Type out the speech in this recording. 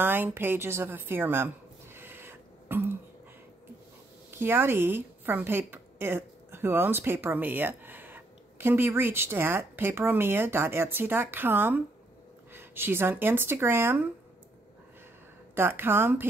9 pages of ephemera. Chiari from Paper, who owns Paperomia, can be reached at paperomia.etsy.com. She's on Instagram.com,